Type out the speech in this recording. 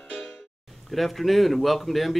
Good afternoon and welcome to MB.